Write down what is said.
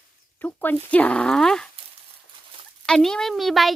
ทุกคนจ๋า อันนี้ไม่มีใบ